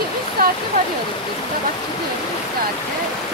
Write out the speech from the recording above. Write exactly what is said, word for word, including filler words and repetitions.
Üç saatte varıyoruz biz. Sabah çıkıyoruz üç saatte.